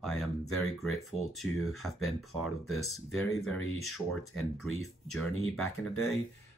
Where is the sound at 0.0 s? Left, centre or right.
Centre.